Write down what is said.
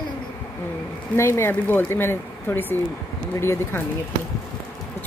नहीं, मैं अभी बोलती, मैंने थोड़ी सी वीडियो दिखानी है अपनी। कुछ।